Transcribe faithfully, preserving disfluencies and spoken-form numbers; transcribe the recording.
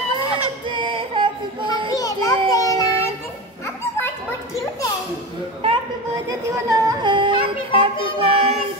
Birthday, happy birthday. Happy birthday, Happy birthday.